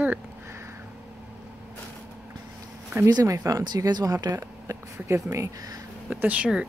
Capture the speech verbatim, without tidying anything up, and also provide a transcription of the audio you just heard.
I'm using my phone, so you guys will have to like forgive me. But this shirt.